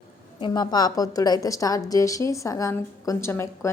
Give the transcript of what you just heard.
మా పాప ఒత్తుడు అయితే స్టార్ట్ చేసి సగానికి కొంచెం ఎక్కువ.